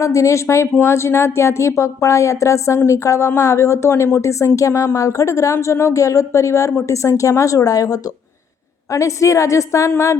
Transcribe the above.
દિનેશભાઈ ભુવાજીના ત્યાંથી પગપાળા યાત્રા સંઘ નીકાળવામાં આવ્યો હતો અને મોટી સંખ્યામાં માલગઢ ગ્રામજનો, ગેહલોત પરિવાર મોટી સંખ્યામાં જોડાયો હતો અને શ્રી રાજસ્થાનમાં.